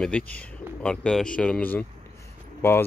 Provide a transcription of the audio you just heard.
Arkadaşlarımızın bazı